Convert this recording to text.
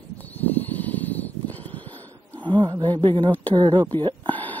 Alright, they ain't big enough to tear it up yet.